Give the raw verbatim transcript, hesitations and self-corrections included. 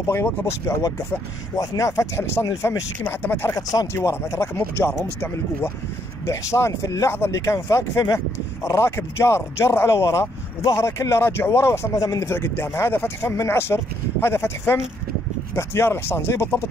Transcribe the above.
بغى يوقفه باصبعه وقفه، وأثناء فتح الحصان الفم الشكيمه حتى ما تحركت سنتي ورا، معناته الراكب مو بجار، مو مستعمل القوة. بحصان في اللحظة اللي كان فاك فمه الراكب جار جر على ورا وظهره كله راجع ورا والحصان ما زال مندفع قدام. هذا فتح فم من عسر، هذا فتح فم باختيار الحصان، زي بالضبط.